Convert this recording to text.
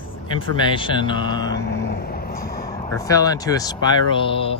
Information on, or fell into a spiral.